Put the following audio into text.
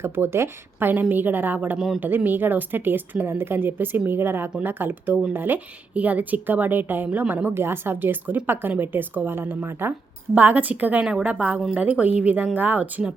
లేకపోతే పైన మీగడ రావడము ఉంటుంది. మీగడ వస్తే టేస్ట్ ఉండదు. అందుకని చెప్పేసి మీగడ రాకుండా కలుపుతూ ఉండాలి. ఇక అది చిక్కబడే టైంలో మనము గ్యాస్ ఆఫ్ చేసుకొని పక్కన పెట్టేసుకోవాలన్నమాట. బాగా చిక్కగైనా కూడా బాగుండదు. ఈ విధంగా వచ్చినప్పుడు.